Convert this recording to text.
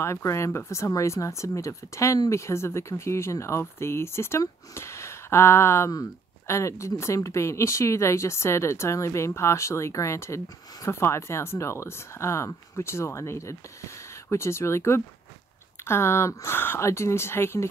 5 grand, but for some reason I submitted for 10 because of the confusion of the system. And it didn't seem to be an issue. They just said it's only been partially granted for $5,000, which is all I needed, which is really good. I do need to take into